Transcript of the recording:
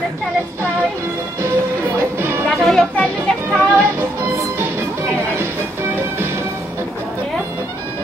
Tennis, Chloe? Is that all your friendliness, Chloe? Okay. Yeah.